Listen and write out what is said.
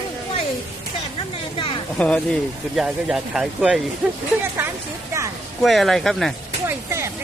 กล้วยแสบน้ำแน่จ้า อ๋อนี่คุณยายก็อยากขายกล้วยอีก นี่ละ30จ้าก ล้วยอะไรครับเนี่ย กล้วยแสบ